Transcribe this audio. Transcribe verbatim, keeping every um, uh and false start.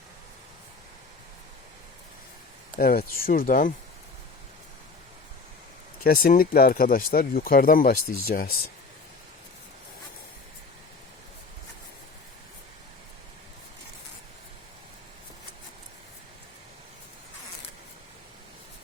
Evet, şuradan kesinlikle arkadaşlar yukarıdan başlayacağız.